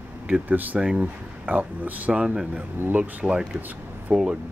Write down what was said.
Get this thing out in the sun and it looks like it's full of